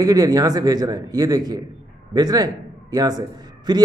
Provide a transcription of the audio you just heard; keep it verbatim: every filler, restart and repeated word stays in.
देखिए डियर यहाँ से भेज रहे हैं, ये देखिए भेज रहे हैं यहाँ से। फिर।